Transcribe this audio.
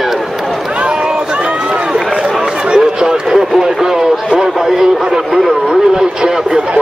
It's our AAA Girls 4x800 meter relay champion.